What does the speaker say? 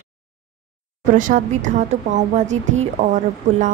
प्रसाद भी था, तो पाव भाजी थी और पुलाव।